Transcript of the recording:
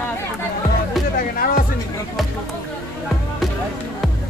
আরো আসেনি।